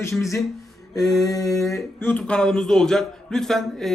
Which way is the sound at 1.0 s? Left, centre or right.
Left.